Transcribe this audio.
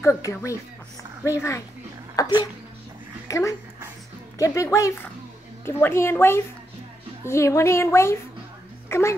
Good girl, wave. Wave high. Up here. Come on. Get a big wave. Give one hand wave. Yeah, one hand wave. Come on.